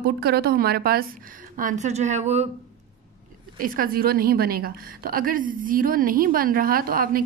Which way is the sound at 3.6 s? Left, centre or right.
Right.